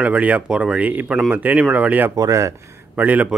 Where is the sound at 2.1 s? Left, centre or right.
Right.